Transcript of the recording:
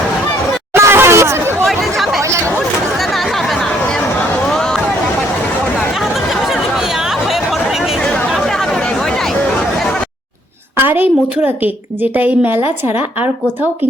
আর এই মথুরা কেক, যেটা এই মেলা ছাড়া আর কোথাও।